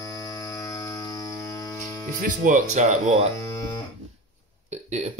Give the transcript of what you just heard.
If this works out right, it'll